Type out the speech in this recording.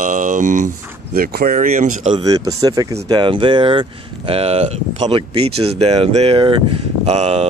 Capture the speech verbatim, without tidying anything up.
Um, the aquariums of the Pacific is down there. Uh, public beach is down there. Um,